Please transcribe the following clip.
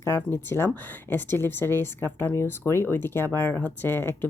Scrub নিচ্ছিলাম, ST লিপসের এই স্ক্রাবটা আমি ইউজ করি। ওইদিকে আবার হচ্ছে একটু।